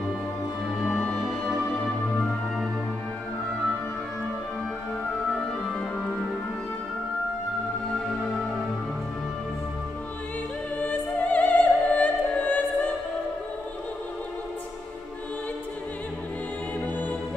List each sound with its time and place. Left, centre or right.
0.8 s music: centre
10.8 s opera: centre